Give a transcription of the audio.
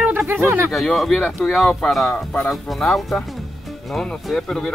Otra persona. Puchica, yo hubiera estudiado para astronauta. No, no sé, pero hubiera.